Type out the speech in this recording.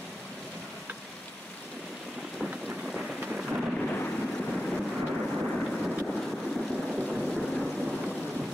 (no speech)